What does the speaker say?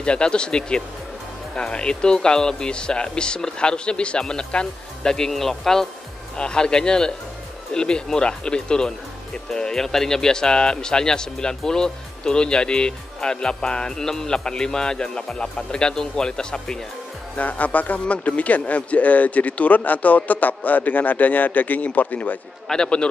Jagal itu sedikit. Nah, itu kalau bisa harusnya bisa menekan daging lokal harganya lebih murah, lebih turun. Gitu. Yang tadinya biasa misalnya 90 turun jadi 86, 85, dan 88, tergantung kualitas sapinya. Nah, apakah memang demikian jadi turun atau tetap dengan adanya daging impor ini, Pak Haji? Ada penurunan.